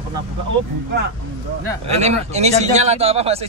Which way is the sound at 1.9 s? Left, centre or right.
Right.